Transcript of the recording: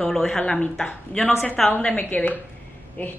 Lo deja a la mitad. Yo no sé hasta dónde me quedé.